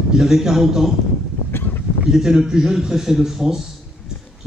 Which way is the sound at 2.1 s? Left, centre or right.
Centre.